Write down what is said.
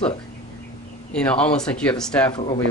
Look, you know, almost like you have a staff over your